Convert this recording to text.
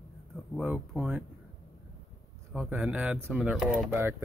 The low point. So I'll go ahead and add some of their oil back.